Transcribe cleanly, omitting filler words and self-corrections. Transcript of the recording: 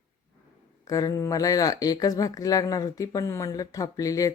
कारण मला एकच भाकरी लागणार होती, पण म्हणलं थापलेली आहे.